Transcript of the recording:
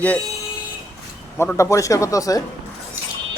যে মোটরটা পরিষ্কার করতেছে।